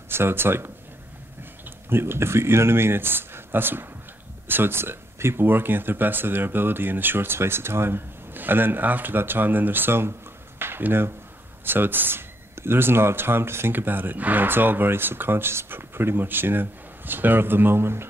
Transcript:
So it's like, if we, you know what I mean? So it's people working at their best of their ability in a short space of time, and then after that time, then they're sung. So there isn't a lot of time to think about it. It's all very subconscious, pretty much. Spur of the moment.